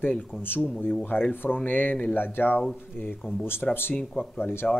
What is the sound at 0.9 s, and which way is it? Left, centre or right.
Speech, left.